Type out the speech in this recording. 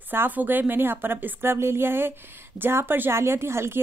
साफ हो गए। मैंने यहाँ पर अब स्क्रब ले लिया है, जहाँ पर जालियाँ थी हल्की।